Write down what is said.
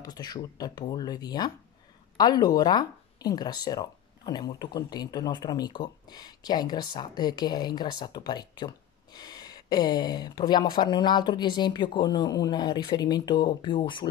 Pasta asciutta, il pollo e via, allora ingrasserò. Non è molto contento il nostro amico che è ingrassato parecchio. Proviamo a farne un altro di esempio con un riferimento più sulla